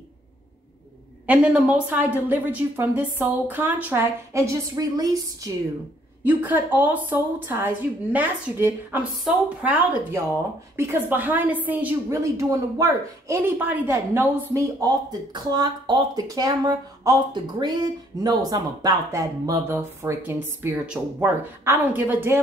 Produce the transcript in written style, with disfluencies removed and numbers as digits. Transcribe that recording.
And then the Most High delivered you from this soul contract and just released you. You cut all soul ties. You've mastered it. I'm so proud of y'all because behind the scenes, you really doing the work. Anybody that knows me off the clock, off the camera, off the grid knows I'm about that mother freaking spiritual work. I don't give a damn.